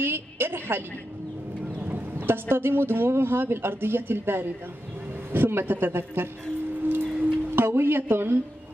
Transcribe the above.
ارحلي. تصطدم دموعها بالأرضية الباردة ثم تتذكر. قوية.